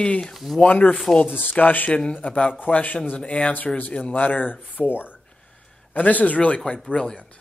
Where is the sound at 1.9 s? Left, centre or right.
Left.